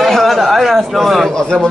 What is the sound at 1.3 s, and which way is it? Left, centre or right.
Speech, left.